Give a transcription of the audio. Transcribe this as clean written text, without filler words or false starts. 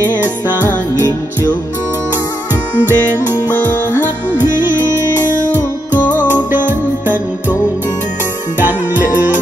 Xa nghìn trùng, đêm mơ hắt hiu cô đơn tận cùng, đàn lửa.